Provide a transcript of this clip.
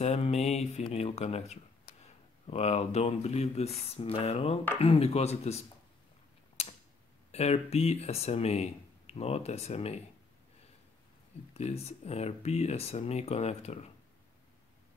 SMA female connector. Well, don't believe this manual because it is RPSMA, not SMA. It is RPSMA connector.